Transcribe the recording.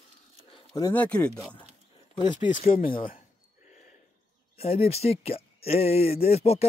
Och den här kryddan. Och det är spiskummin då. Det är ribbsticka. Det smakar.